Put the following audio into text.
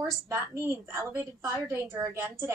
That means elevated fire danger again today.